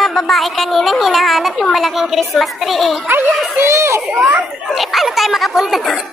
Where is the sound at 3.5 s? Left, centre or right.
Right.